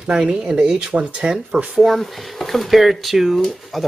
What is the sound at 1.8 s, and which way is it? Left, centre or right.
Speech, centre.